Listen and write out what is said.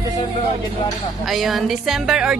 December or January pa. Ayun, December or